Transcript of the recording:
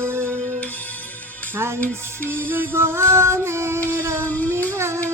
당신을 보내랍니다.